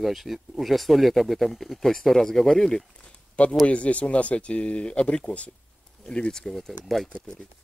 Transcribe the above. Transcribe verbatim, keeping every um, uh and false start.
Дальше. Уже сто лет об этом, то есть сто раз говорили. Подвое здесь у нас эти абрикосы Левицкого, бай который.